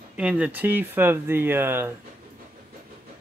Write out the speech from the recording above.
In the teeth of the